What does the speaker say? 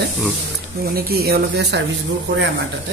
মানে কি, এওঁলোকে ছাৰ্ভিচবোৰ কৰে আমাৰ তাতে।